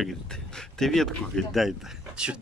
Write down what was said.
Говорит, ты ветку, говорит, дай. Че?